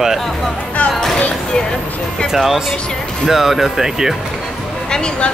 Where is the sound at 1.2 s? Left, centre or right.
Left.